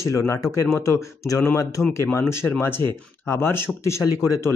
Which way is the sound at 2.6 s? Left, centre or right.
Left.